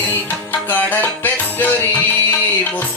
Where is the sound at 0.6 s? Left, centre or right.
Left.